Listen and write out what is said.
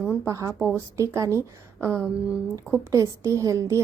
पहा, पौष्टिक आणि खूप टेस्टी, हेल्दी.